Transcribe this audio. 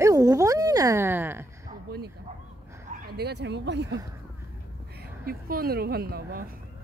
이거 5번이네. 5번이가. 아, 내가 잘못 봤나 봐. 6번으로 봤나 봐.